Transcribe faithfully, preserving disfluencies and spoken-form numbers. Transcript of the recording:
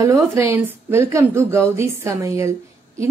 Hello friends, welcome to Gowthi சமையல்.